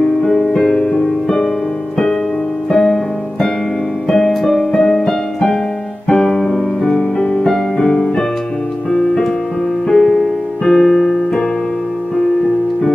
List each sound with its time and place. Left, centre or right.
0.0 s music: centre
2.7 s music: centre
7.2 s music: centre
9.8 s piano: centre